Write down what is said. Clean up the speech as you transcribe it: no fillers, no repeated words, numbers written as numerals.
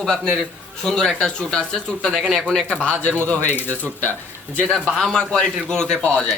আপনার সুন্দর একটা চুট আসছে। চুটটা দেখেন এখন একটা ভাঁজের মতো হয়ে গেছে চুটটা, যেটা বাহামা কোয়ালিটির গরুতে পাওয়া যায়।